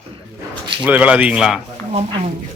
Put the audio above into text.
உங்களுக்கு விலை அதிகங்களா? ஆமாங்க.